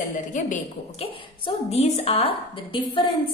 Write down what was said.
ಸೆಲ್ಲರ್ಗೆ ಬೇಕು. Okay, so these are the difference.